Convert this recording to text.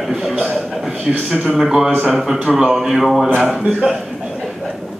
If you sit in the Goya for too long, you know what happens.